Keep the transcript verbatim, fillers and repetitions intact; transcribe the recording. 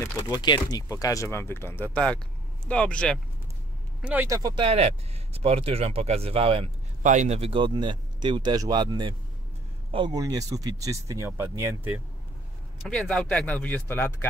Podłokietnik, pokażę Wam, wygląda tak. Dobrze. No i te fotele. Sporty już Wam pokazywałem. Fajne, wygodne. Tył też ładny. Ogólnie sufit czysty, nieopadnięty. Więc auto jak na dwudziestolatka.